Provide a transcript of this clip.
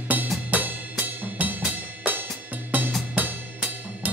(no speech)